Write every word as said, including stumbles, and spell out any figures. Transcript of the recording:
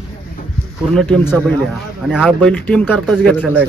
पूर्ण टीमचा बैल आहे हा. आणि हा बैल टीम करताच घेतलेला आहे.